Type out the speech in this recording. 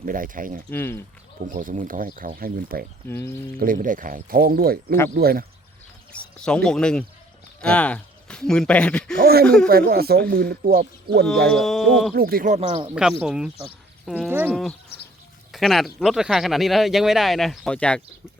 ไม่ได้ใช้ไง อืม ผมขอ20,000เขาให้ 18,000 อืม ก็เลยไม่ได้ขายทองด้วยลูกด้วยนะ 2 บวก 1 18,000 เขาให้18,000ว่า20,000ตัวอ้วนใหญ่อะลูกที่คลอดมาเมื่อกี้ ครับผม ครับ จริง ขนาดลดราคาขนาดนี้แล้วยังไม่ได้นะออกจาก